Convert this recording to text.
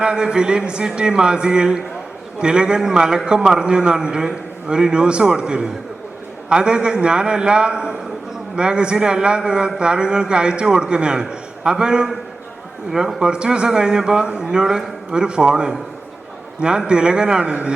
അത് film city മാസികയിൽ Thilakan മലക്കം മറിഞ്ഞു എന്ന് പറഞ്ഞിട്ട് ഒരു ന്യൂസ് കൊടുത്തിരുന്നു. അതൊക്കെ ഞാനെല്ലാ മാഗസീനും എല്ലാ താരങ്ങൾക്ക് അയച്ചു കൊടുക്കുന്നതാണ്. അപ്പോൾ ഒരു കുറച്ച് ദിവസം കഴിഞ്ഞപ്പോൾ എന്നോട് ഒരു ഫോണ്, ഞാൻ തിലകനാണ്.